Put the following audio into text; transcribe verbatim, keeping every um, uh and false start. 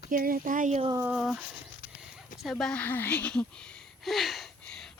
Here na tayo sa bahay.